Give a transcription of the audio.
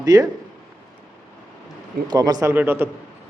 দিয়ে copper sulphate অর্থাৎ।